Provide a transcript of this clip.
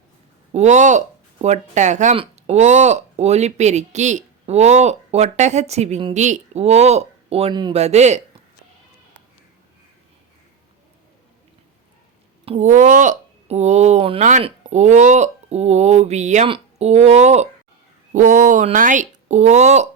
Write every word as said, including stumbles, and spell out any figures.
ஓ ஒட்டகம், ஓ ஒலிபெருக்கி, ஓ ஒட்டகச்சிவிங்கி, ஓ ஒன்பது. ஓ ஓணான், ஓ ஓவியம், ஓ ஓநாய், ஓ.